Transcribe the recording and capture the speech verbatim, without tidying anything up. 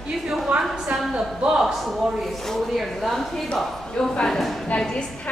If you want some of the box warriors over there, the long table, you'll find like this.